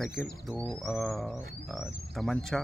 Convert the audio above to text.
Cycle, 2 तमंचा।